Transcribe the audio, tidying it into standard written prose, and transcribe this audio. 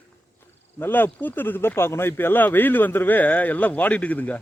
நல்லா பூத்து இருக்குதா பார்க்கணும். இப்போ எல்லாம் வெயில் வந்துடவே எல்லாம் வாடிட்டு இருக்குதுங்க.